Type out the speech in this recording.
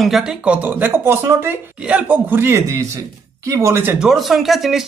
সংখ্যাটি কত? দেখো প্রশ্নটি অল্প ঘুরিয়ে দিয়েছে। কি বলেছে? জোড় সংখ্যা জিনিস।